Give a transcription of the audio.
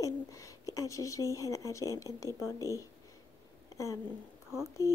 Cái IgG hay là IgM antibody có cái.